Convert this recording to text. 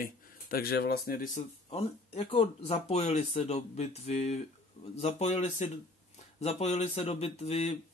Takže vlastně, když se, on jako zapojili se do bitvy, zapojili se do bitvy.